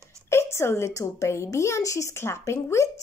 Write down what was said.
It's a little baby and she's clapping with